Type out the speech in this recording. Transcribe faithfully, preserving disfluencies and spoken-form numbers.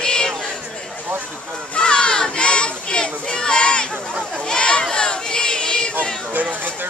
Plus, they got a Oh, they don't get their.